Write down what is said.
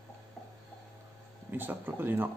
Mi sa proprio di no.